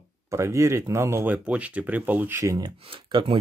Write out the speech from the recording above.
проверить на новой почте при получении. Как мы